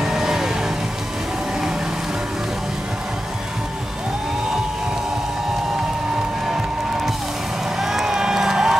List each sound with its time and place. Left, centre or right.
0.0 s music: centre
7.8 s crowd: centre